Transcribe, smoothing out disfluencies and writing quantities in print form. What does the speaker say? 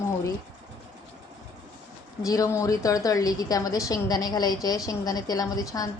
मोहरी. जिरं मोहरी तडतडली की त्यामध्ये शेंगदाणे घालायचे आहे. शेंगदाणे तेलामध्ये छान.